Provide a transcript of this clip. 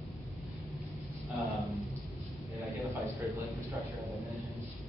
It identifies critical infrastructure, as I mentioned.